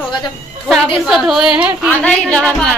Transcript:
होगा जब साबुन से धोए हैं फिर भी लहर।